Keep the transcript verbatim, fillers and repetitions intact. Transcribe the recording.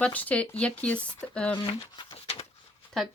Zobaczcie, jak jest um, tak.